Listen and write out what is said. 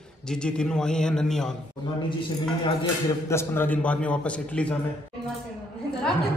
जीजी तीनों आई हैं ननिहाल। नानी जी से मिलने आ गए, फिर 10-15 दिन बाद में वापस इटली जाना है।